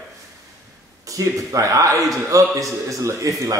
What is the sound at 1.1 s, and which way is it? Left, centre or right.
Speech, right.